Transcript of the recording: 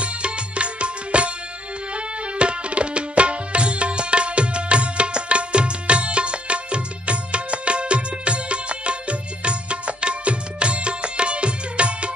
(no speech)